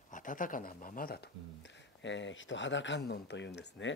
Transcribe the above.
温かなままだと、人肌観音というんですね。